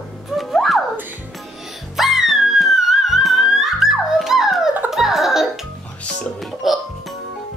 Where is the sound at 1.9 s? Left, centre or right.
Centre.